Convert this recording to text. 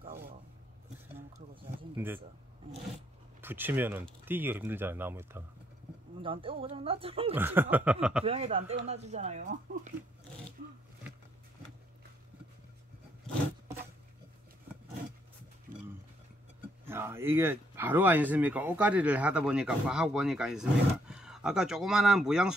아까워. 너무 크고 잘생겼어. 근데 붙이면은 뛰기가 힘들잖아요, 나무에다가. 안 떼고 그냥 놔두는 거지 뭐. 고양이도 안 떼고 놔주잖아요. 야, 이게 바로 아니습니까? 옷갈이를 하다 보니까 하고 보니까 아니습니까? 아까 조그만한 무양.